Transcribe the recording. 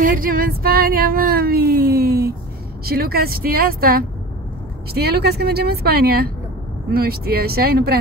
Mergem în Spania, mami! Și Lucas știe asta? Știe Lucas că mergem în Spania? Nu. Nu știe, așa? Nu prea.